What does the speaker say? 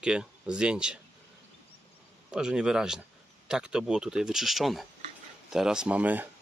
Takie zdjęcie. Może niewyraźne. Tak to było tutaj wyczyszczone. Teraz mamy.